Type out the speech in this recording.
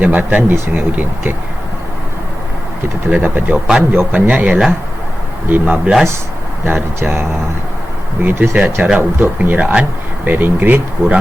Jambatan di Sungai Udin. Okey. Kita telah dapat jawapan. Jawapannya ialah 15 darjah. Begitu saja cara untuk pengiraan bearing grid kurang.